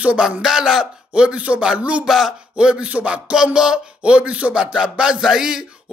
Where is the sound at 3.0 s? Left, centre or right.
Right.